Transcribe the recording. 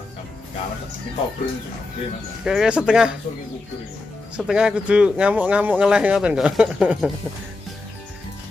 Kalau ini kober gede, Mas. Kayak setengah Langsung kubur ini. Setengah kudu ngamuk-ngamuk ngeleh ngoten kok.